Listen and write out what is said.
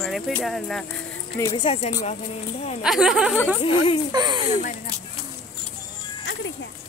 फैदों आरोना। नैबे सासेया नुवाखै नोंनि थाखायनो। आंखौ देखाया।